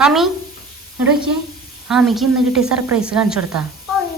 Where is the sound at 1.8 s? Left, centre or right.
Centre.